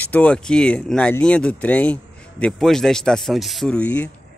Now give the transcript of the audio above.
Estou aqui na linha do trem, depois da estação de Suruí.